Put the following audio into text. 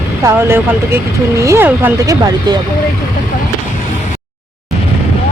তাহলে ওখান থেকে কিছু নিয়ে ওখান থেকে বাড়িতে যাবো।